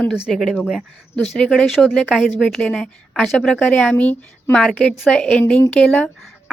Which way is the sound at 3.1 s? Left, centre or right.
Centre.